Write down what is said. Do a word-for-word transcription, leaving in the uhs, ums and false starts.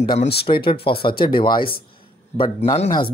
Demonstrated for such a device, but none has.